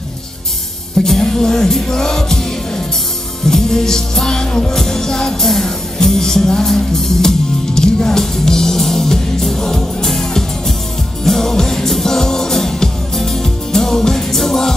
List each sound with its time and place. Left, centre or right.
1.0 s music: centre
3.4 s music: centre